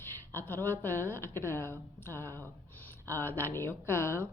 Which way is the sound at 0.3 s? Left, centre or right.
Left.